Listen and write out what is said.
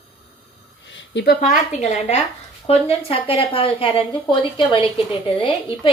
இப்போ பார்த்தீங்களாண்டா கொஞ்சம் சர்க்கரை பாகு கரைஞ்சி கொதிக்க வலிக்கிட்டுட்டுது. இப்போ.